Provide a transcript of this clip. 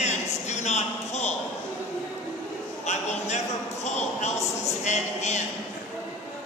Hands do not pull. I will never pull Elsa's head in.